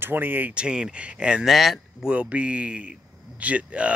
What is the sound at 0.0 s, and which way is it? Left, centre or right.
Speech, right.